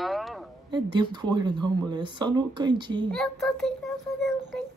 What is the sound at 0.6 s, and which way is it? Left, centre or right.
Speech, centre.